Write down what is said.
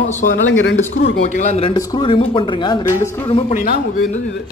So அதனால இங்கே ரெண்டு ஸ்க்ரூ இருக்கும், ஓகேங்களா? அந்த ரெண்டு ஸ்க்ரூ ரிமூவ் பண்ணுறீங்க. அந்த ரெண்டு ஸ்க்ரூ ரிமூவ் பண்ணினா உங்களுக்கு வந்து